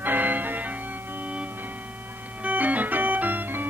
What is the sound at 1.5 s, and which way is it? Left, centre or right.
Organ, right.